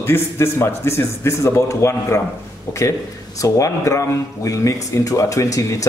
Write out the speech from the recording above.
This much, this is about 1 gram, okay? So 1 gram will mix into a 20 liter.